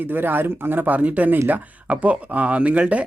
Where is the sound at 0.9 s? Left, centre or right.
Right.